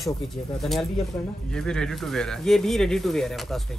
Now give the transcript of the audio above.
Show कीजिएगा। दानियाल भी ये पकड़ना। ये भी ready to where है। ये भी ready to where है वकास भाई।